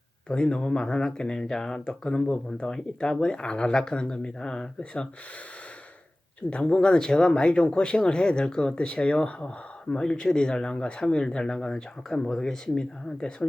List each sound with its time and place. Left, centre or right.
0.3 s speech: left
6.5 s speech: left